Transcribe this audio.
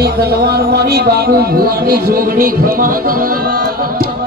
તલવાર મારી બાબુ ભુવાની જોગણી ખમા.